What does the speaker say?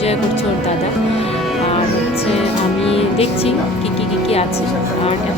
করছে ওর দাদা। আর হচ্ছে আমি দেখছি কী কী কী কী আছে। আর।